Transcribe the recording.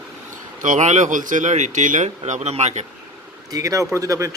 তো overall wholesaler, retailer আৰু আপোনাৰ মাৰ্কেট, এইকেইটাৰ ওপৰত যদি আপুনি